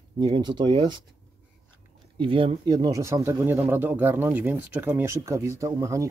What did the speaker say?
Nie wiem, co to jest. I wiem jedno, że sam tego nie dam rady ogarnąć, więc czeka mnie szybka wizyta u mechanika.